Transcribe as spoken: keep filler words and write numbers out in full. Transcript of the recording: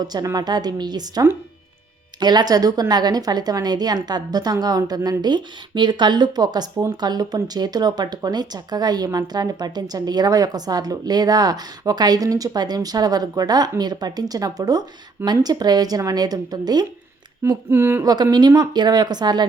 అనమాట. అది మీ ఇష్టం. ఎలా చదువుకున్నా కానీ ఫలితం అనేది అంత అద్భుతంగా ఉంటుందండి. మీరు కల్లుప్పు ఒక స్పూన్ కల్లుప్పుని చేతిలో పట్టుకొని చక్కగా ఈ మంత్రాన్ని పఠించండి ఇరవై ఒక్కసార్లు, లేదా ఒక ఐదు నుంచి పది నిమిషాల వరకు కూడా మీరు పఠించినప్పుడు మంచి ప్రయోజనం అనేది ఉంటుంది. ఒక మినిమం ఇరవై ఒక్కసార్లు.